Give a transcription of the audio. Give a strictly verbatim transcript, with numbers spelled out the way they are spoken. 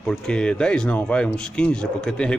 Porque dez não, vai, uns quinze, porque tem